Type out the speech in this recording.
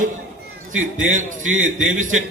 Shri Devi Shetty.